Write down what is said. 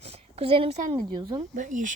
Kuzenim, sen ne diyorsun? Ben yeşil.